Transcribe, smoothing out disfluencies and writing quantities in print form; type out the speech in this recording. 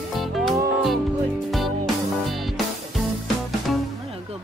Oh, good boy. What a good